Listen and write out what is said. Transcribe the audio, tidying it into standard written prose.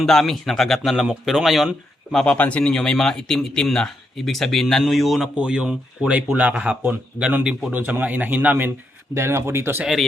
Dami ng kagat ng lamok. Pero ngayon, mapapansin niyo may mga itim-itim na. Ibig sabihin, nanuyo na po yung kulay pula kahapon. Ganon din po doon sa mga inahin namin. Dahil nga po dito sa area,